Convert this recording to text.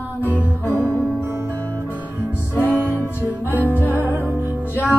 Sentimental.